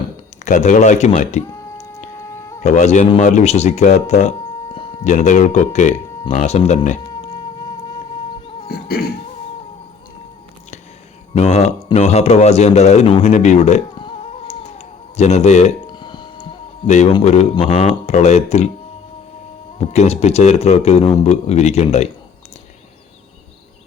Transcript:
കഥകളാക്കി മാറ്റി. പ്രവാചകന്മാരിൽ വിശ്വസിക്കാത്ത ജനതകൾക്കൊക്കെ നാശം തന്നെ. നോഹ പ്രവാചകന്റെ, അതായത് നൂഹ് നബിയുടെ ജനതയെ ദൈവം ഒരു മഹാപ്രളയത്തിൽ മുക്കി നശിപ്പിച്ച ചരിത്രമൊക്കെ ഇതിനു മുമ്പ് വിവരിക്കുകയുണ്ടായി.